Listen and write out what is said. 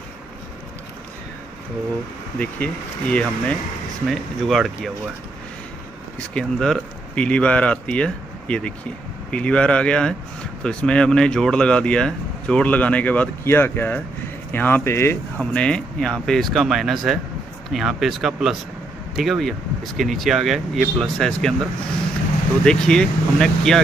तो देखिए ये हमने इसमें जुगाड़ किया हुआ है। इसके अंदर पीली वायर आती है, ये देखिए पीली वायर आ गया है। तो इसमें हमने जोड़ लगा दिया है। जोड़ लगाने के बाद किया क्या है, यहाँ पे हमने, यहाँ पे इसका माइनस है, यहाँ पे इसका प्लस है, ठीक है भैया। इसके नीचे आ गया, ये प्लस है इसके अंदर। तो देखिए हमने किया।